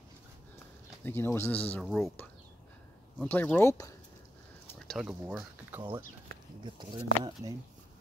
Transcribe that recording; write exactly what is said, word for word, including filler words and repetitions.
I think he knows this is a rope. Want to play rope? Or tug of war, I could call it. You get to learn that name.